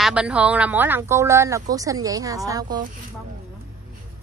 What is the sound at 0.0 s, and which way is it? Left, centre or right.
Speech, centre.